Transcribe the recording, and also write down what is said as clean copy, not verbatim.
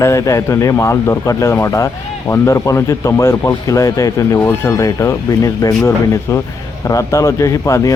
అయితే అవుతుంది. మాల్ దొరకట్లేదు అనమాట. 100 రూపాయల నుంచి 90 రూపాయలు కిలో అయితే అవుతుంది హోల్సేల్ రేటు బిన్నీస్, బెంగళూరు బిన్నీస్. రత్తాలు వచ్చేసి 15.